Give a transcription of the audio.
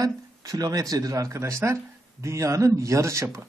Kilometredir arkadaşlar. Dünyanın yarıçapı.